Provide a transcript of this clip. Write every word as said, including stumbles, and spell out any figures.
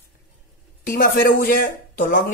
ટીમાં ફેરવવું છે તો લોગની.